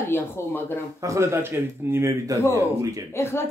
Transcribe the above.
არიან ხო, მაგრამ ახლა ტაჭკებით იმებით დადიან ურიკებით. ეხლა.